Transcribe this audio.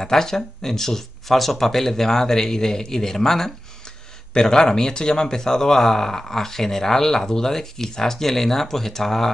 Natasha en sus falsos papeles de madre y de hermana. Pero claro, a mí esto ya me ha empezado a generar la duda de que quizás Yelena pues está